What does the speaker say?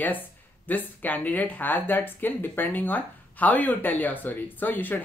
Yes, this candidate has that skill depending on how you tell your story. So you should